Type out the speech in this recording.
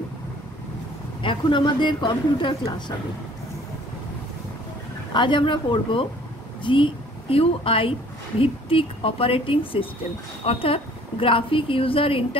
এখন আমাদের computer class হবে। আজ আমরা পড়ব GUI ভিত্তিক অপারেটিং সিস্টেম, অর্থাৎ গ্রাফিক ইউজার।